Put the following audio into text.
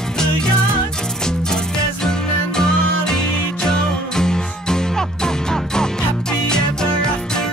The yacht of Desmond and Molly Jones. Happy ever after.